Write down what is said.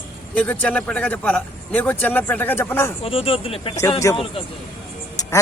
నీకు చిన్న పిట్టగా చెప్పాలా? నీకు చిన్న పిట్టగా చెప్పనా? వద్దు వద్దు, వద్దులే. చెప్పు, చెప్పు. మామూలు కాదు.